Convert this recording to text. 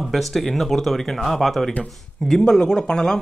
Best என்னை பொறுத்த வரைக்கும், நான் பார்த்த வரைக்கும். கிம்பலில் கூட பண்ணலாம்.